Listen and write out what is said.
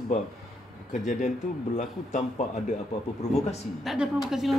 Sebab kejadian tu berlaku tanpa ada apa-apa provokasi. Tak ada provokasi.